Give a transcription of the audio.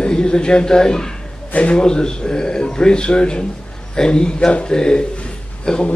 He's a Gentile, and he was a brain surgeon, and he got, איך אומרים?